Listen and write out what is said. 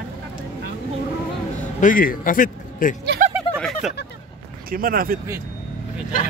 Lagi, Afid. Gimana Afid?